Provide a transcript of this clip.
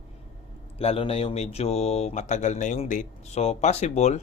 Lalo na yung medyo matagal na yung date. So possible.